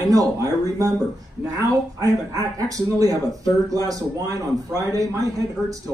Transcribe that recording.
I know, I remember. Now, I accidentally have a third glass of wine on Friday. My head hurts till